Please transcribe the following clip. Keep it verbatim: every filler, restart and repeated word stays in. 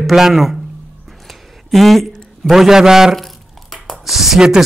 Plano. Y voy a dar siete.